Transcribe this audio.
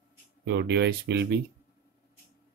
Your device will be.